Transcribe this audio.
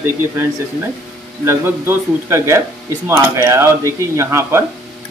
देखिए फ्रेंड्स, इसमें लगभग 2 सूत का गैप इसमें आ गया है। और देखिए यहाँ पर